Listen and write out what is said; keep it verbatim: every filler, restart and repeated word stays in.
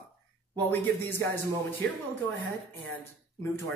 While we give these guys a moment here, we'll go ahead and move to our